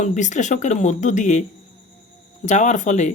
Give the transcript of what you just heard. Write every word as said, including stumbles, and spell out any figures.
বিশ্লেষকের মধ্য দিয়ে যাওয়ার ফলে।